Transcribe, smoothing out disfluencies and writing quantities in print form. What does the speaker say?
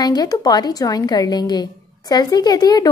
आएंगे तो party join कर लेंगे। चेल्सी कहती है।